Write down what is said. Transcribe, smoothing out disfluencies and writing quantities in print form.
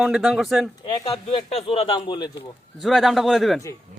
নির্ধারণ করছেন? 1 আর 2 একটা জোড়া দাম বলে দেবো। জোড়ায় দামটা বলে দিবেন। জি।